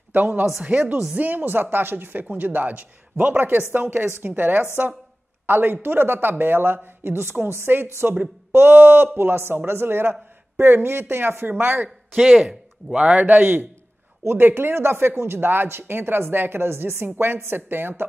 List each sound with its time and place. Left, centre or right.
0.1 s speech: right
11.6 s a man's voice: right
12.2 s speech: centre
12.4 s a man's voice: centre; by 13.7 s right
14.2 s speech: right
17.0 s speech: right